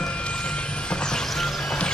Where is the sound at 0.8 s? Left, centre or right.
Centre.